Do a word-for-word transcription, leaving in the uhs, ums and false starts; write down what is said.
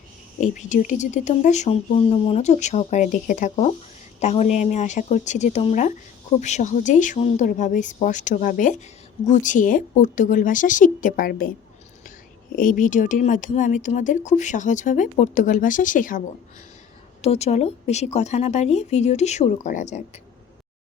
এই ভিডিওটি যদি তোমরা সম্পূর্ণ মনোযোগ সহকারে দেখে থাকো, তাহলে আমি আশা করছি যে তোমরা খুব সহজেই সুন্দরভাবে স্পষ্টভাবে গুছিয়ে পর্তুগাল ভাষা শিখতে পারবে। এই ভিডিওটির মাধ্যমে আমি তোমাদের খুব সহজভাবে পর্তুগাল ভাষা শেখাবো। তো চলো, বেশি কথা না বাড়িয়ে ভিডিওটি শুরু করা যাক।